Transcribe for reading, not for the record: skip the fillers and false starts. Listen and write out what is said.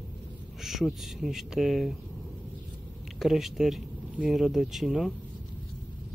șuți, niște creșteri din rădăcină.